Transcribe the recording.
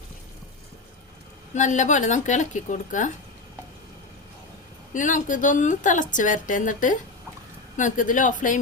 നല്ല പോലെ നമുക്ക് ഇളക്കി കൊടുക്കാം. ഇനി നമുക്കിതൊന്ന് തിളച്ച് വരട്ടെ. എന്നിട്ട് നമുക്കിത് ലോ ഫ്ലെയിം.